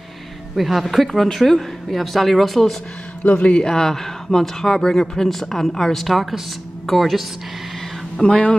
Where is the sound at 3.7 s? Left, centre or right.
Centre.